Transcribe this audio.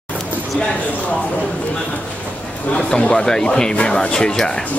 冬瓜再一片一片把它切下来。